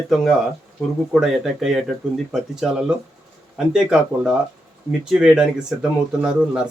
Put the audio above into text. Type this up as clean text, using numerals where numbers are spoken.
విపరీతంగా పురుగు కూడా అటాక్ అయ్యేటట్టుంది పత్తి చాలలో. అంతేకాకుండా మిర్చి వేయడానికి సిద్ధమవుతున్నారు.